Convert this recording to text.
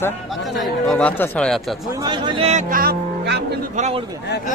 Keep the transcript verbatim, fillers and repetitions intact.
ও বাচ্চা ছাড়াই, আচ্ছা আচ্ছা। কিন্তু ধরা পড়বে।